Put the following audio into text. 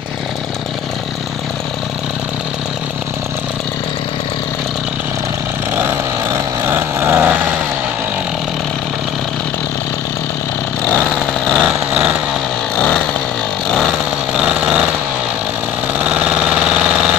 (no speech)